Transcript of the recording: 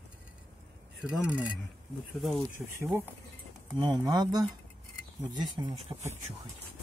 Сюда много. Вот сюда лучше всего. Но надо вот здесь немножко подчухать.